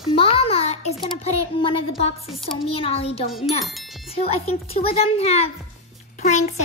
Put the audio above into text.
Mama is gonna put it in one of the boxes so me and Ollie don't know. So I think two of them have pranks.